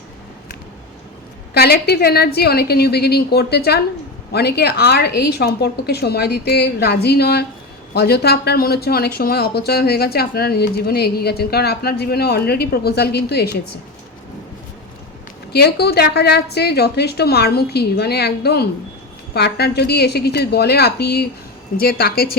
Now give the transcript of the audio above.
Collective energy, অনেকে new beginning করতে চান, অনেকে আর এই সম্পর্ককে সময় দিতে রাজি নয়। অযথা আপনার মনে হচ্ছে অনেক সময় অপচয় হয়ে গেছে, আপনারা নিজের জীবনে এগিয়ে গেছেন, কারণ আপনার জীবনে অলরেডি প্রপোজাল কিন্তু এসেছে। কেউ কেউ দেখা যাচ্ছে যথেষ্ট মারমুখী, মানে একদম পার্টনার যদি এসে কিছু বলে আপনি যে তাকে।